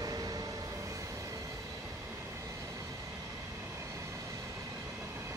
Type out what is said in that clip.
(no speech)